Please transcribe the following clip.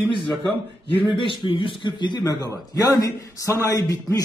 Rakam 25.147 megawatt. Yani sanayi bitmiş.